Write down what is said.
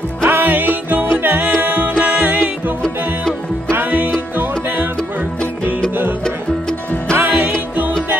I ain't going down, I ain't going down, I ain't going down to work beneath the ground. I ain't going down.